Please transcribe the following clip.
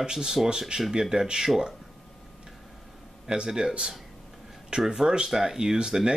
Touch the source, it should be a dead short, as it is. To reverse that, use the